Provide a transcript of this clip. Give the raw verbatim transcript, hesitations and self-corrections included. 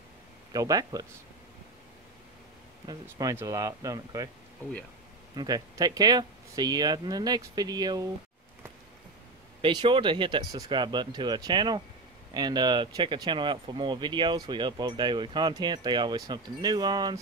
Go backwards. That explains a lot, don't it, Clay? Oh yeah. Okay, take care. See you in the next video. Be sure to hit that subscribe button to our channel and uh, check our channel out for more videos. We upload daily content. They always something new on.